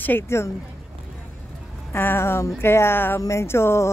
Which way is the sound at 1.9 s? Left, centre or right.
Left.